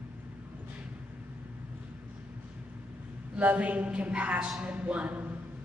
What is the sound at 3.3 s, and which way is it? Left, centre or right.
A man's voice, right.